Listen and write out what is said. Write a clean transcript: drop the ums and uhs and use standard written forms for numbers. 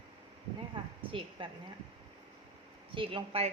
นี่ค่ะ ฉีกแบบเนี้ย ฉีกลงไป